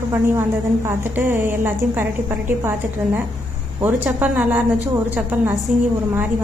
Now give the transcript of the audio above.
பண்ணி வந்ததுன்னு பார்த்துட்டு எல்லாத்தையும் பரட்டி பரட்டி பார்த்துட்டு இருந்தேன். ஒரு செப்பல் நல்லா இருந்துச்சு, ஒரு செப்பல் நசுங்கி ஒரு மாதிரி.